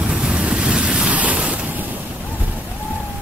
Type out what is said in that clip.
(no speech)